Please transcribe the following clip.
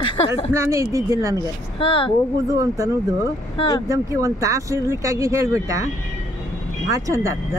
ಕಲ್ಪನಾನೇ ಇದ್ದಿದ್ದಿಲ್ಲ ನನಗೆ ಹೋಗುದು ಅಂತ ಅನ್ನೋದು. ಏಕ್ದಮ್ಕಿ ಒಂದು ತಾಸು ಇರ್ಲಿಕ್ಕಾಗಿ ಹೇಳ್ಬಿಟ್ಟ, ಭಾಳ ಚಂದ ಆಗ್ತದ.